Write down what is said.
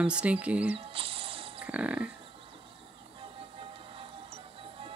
I'm sneaky. Okay.